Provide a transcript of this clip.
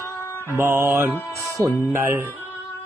먼 훗날.